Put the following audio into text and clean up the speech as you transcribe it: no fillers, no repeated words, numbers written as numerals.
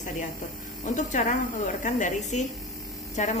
Diatur. Untuk cara mengeluarkan dari si cara.